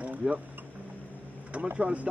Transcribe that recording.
Yep. I'm gonna try to stop.